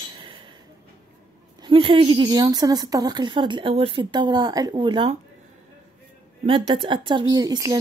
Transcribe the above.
من خلال فيديو اليوم سنتطرق للفرض الأول في الدورة الأولى، مادة التربية الإسلامية.